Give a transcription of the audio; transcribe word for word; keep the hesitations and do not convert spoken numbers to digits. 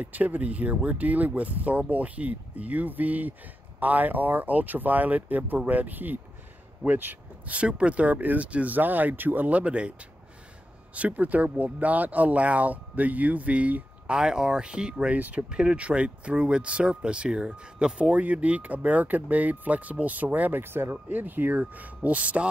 Activity here, we're dealing with thermal heat, U V, I R, ultraviolet, infrared heat, which Supertherm is designed to eliminate. Supertherm will not allow the U V, I R heat rays to penetrate through its surface here. The four unique American-made flexible ceramics that are in here will stop